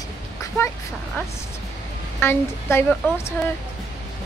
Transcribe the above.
Quite fast, and they were also